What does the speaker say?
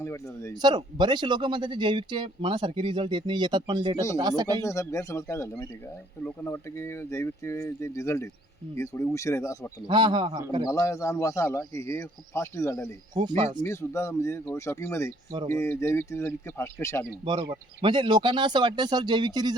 चांगले वाटलं जैविक. सर, बरेचसे लोक म्हणतात की जैविकचे मनासारखे रिझल्ट येत नाही, येतात पण लेट येतात, असं काही? लोकांचा साहेब गैरसमज काय झालं माहिती आहे का, तर लोकांना वाटतं की जैविकचे जे रिझल्ट आहेत हे थोडे उशीर आहेत असं वाटतं लोकांना. हा हा हा पण मला याचा अनुभव असा आला की हे खूप फास्ट रिझल्ट आले. खूप fast. मी सुद्धा म्हणजे थोडं शॉकिंग मध्ये की जैविकचे रिझल्ट इतके फास्ट कसे आले म्हणून. बरोबर, म्हणजे लोकांना असं वाटतं सर, जैविकचे.